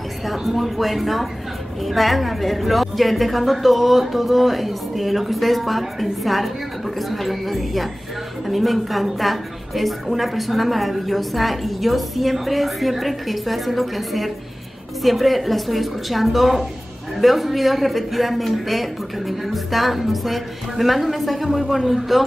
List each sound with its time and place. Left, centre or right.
0.3 s a woman's voice: centre